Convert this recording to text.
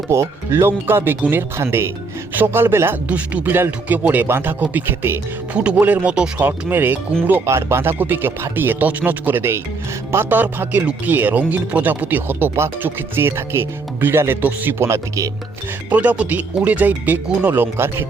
লঙ্কা বেগুনের ফাঁদে। সকালবেলা দুষ্টু বিড়াল ঢুকে পড়ে বাঁধাকপি খেতে। ফুটবলের মতো শট মেরে কুমড়ো আর বাঁধাকপিকে ফাটিয়ে তছনছ করে দেয়। পাতার ফাঁকে লুকিয়ে রঙিন প্রজাপতি হতবাক চোখে চেয়ে থাকে বিড়ালের দস্যিপনার দিকে। প্রজাপতি উড়ে যায় বেগুন ও লঙ্কার খেতে।